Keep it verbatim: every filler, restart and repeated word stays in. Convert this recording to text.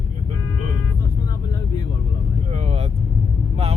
চশমা না পরলে আমি বিয়ে করবো না ভাই। ও আচ্ছা। না।